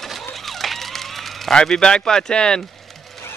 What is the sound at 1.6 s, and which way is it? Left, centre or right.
A man's voice, centre.